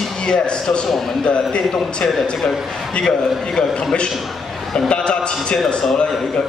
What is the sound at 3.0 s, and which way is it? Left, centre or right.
Speech, centre.